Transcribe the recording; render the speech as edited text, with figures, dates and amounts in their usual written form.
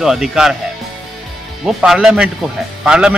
जो अधिकार है वो पार्लियामेंट को है।